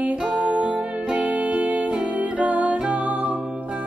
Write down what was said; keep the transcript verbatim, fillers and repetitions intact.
Um die Überlongen.